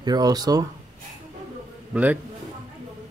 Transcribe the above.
Here also black.